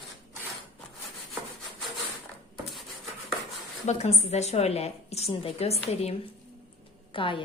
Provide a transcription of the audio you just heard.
Bakın size şöyle içini de göstereyim. Gayet.